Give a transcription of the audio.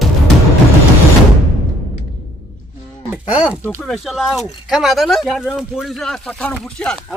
હા. ટોકું વેચા લાવ. કેમ આતા ને? ક્યાં રમ ફોડી છે, આ સઠ્ઠાનું ફૂટશે.